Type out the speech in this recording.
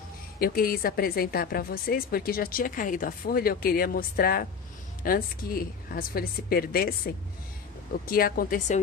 Eu quis apresentar para vocês porque já tinha caído a folha, eu queria mostrar antes que as folhas se perdessem o que aconteceu.